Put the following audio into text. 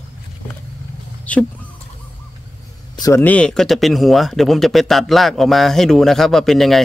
ชุบ ส่วนนี้ก็จะเป็นหัว เดี๋ยวผมจะไปตัดรากออกมาให้ดูนะครับ ว่าเป็นยังไง